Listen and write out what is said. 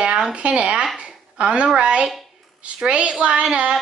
Down, connect on the right, straight line up.